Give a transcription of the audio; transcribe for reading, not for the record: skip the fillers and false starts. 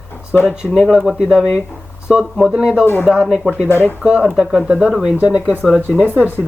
ಸ್ವರ ಚಿಹ್ನೆಗಳು ಗೊತ್ತಿದ್ದಾವೆ. ಸೊ ಮೊದಲನೇದವ್ರು ಉದಾಹರಣೆ ಕೊಟ್ಟಿದ್ದಾರೆ. ಕ ಅಂತಕ್ಕಂಥದ್ದು ವ್ಯಂಜನಕ್ಕೆ ಸ್ವರ ಚಿಹ್ನೆ ಸೇರಿಸಿದ್ದಾರೆ.